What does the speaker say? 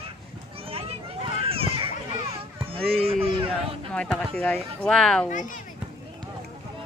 Ay, makita kasi guys. Wow.